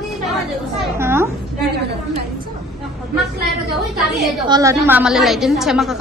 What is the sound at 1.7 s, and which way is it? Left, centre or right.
Speech, right.